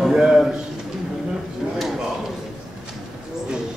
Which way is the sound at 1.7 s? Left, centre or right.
Centre.